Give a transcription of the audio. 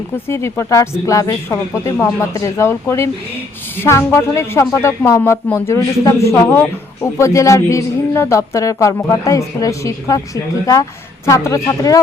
Belkuchi reporters ক্লাবের সভাপতি মোহাম্মদ রেজাউল করিম, সাংগঠনিক সম্পাদক মোহাম্মদ মঞ্জুরুল ইসলাম সহ উপজেলার বিভিন্ন দপ্তরের কর্মকর্তা, স্কুলের শিক্ষক শিক্ষিকা, ছাত্রছাত্রীরা।